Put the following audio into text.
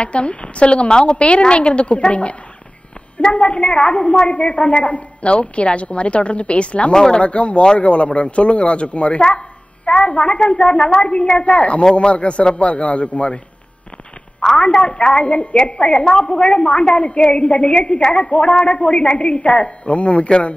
வணக்கம், சொல்லுங்கம்மா, உங்க பேர் என்ன, எங்கிருந்து கூப்பிடுறீங்க? சிதம்பரத்துல ராஜகுமாரி பேசுறேன் மேடம். ஓகே ராஜகுமாரி, தொடர்ந்து பேசலாம். வணக்கம், வாழ்க வளமுடன். சொல்லுங்க ராஜகுமாரி. சார் வணக்கம் சார், நல்லா இருக்கீங்களா சார்? அமோகமா இருக்கேன், சிறப்பா இருக்கேன் ராஜகுமாரி. ஆண்டாள் எல்லா புகழும் ஆண்டாளுக்கு. இந்த நிகழ்ச்சிக்காக கோடான கோடி நன்றிங்க சார். ரொம்ப மிக்க நன்றி.